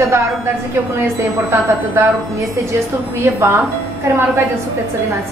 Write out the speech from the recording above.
Darul, dar zic eu că nu este important atât darul, cum este gestul cuiva care m-a rugat din suflet să vin.